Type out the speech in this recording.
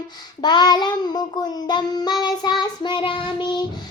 బాలం ముకుందం మనసా స్మరామి.